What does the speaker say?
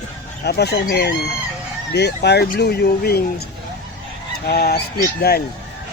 Tapos yung hen, fire blue, Ewing, split dan.